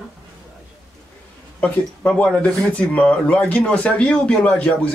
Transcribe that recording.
Ok, Manbo Ana, definitivman, lwa Ginen w sèvi oubyen lwa dyab ou.